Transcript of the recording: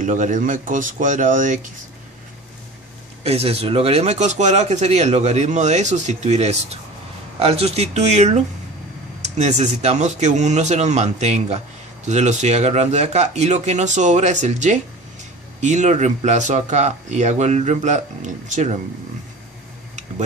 El logaritmo de cos cuadrado de x es eso. El logaritmo de cos cuadrado, ¿qué sería? El logaritmo de sustituir esto. Al sustituirlo, necesitamos que uno se nos mantenga. Entonces lo estoy agarrando de acá y lo que nos sobra es el y. Y lo reemplazo acá y hago el reemplazo. Sí, voy